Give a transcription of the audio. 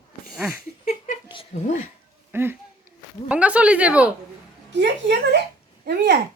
অঙ্গা চলি যাব। কি কি করে এমিয়া।